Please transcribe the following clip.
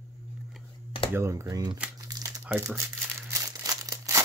Yellow and green. Hyper.